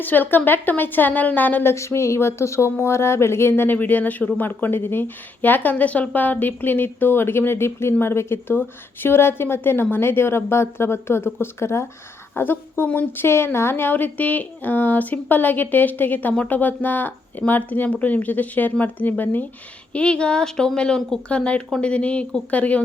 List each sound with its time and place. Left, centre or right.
0.0 s a woman's voice: left
1.7 s speech: left
3.5 s a woman's voice: left
12.3 s a woman's voice: left
12.9 s a woman's voice: left
13.2 s a woman's voice: left
19.9 s speech: left